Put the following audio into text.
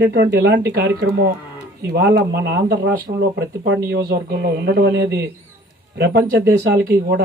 ఇలాంటి కార్యక్రమం ఇవాళ మన ఆంధ్ర రాష్ట్రంలో ప్రత్తిపాడు నియోజకవర్గంలో ఉండడం అనేది ప్రపంచ దేశాలకి కూడా.